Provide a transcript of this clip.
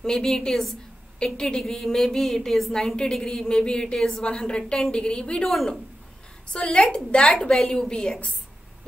Maybe it is 80 degree, maybe it is 90 degree, maybe it is 110 degree, we don't know. So let that value be x.